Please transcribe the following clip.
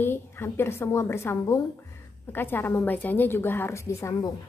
Hampir semua bersambung, maka cara membacanya juga harus disambung.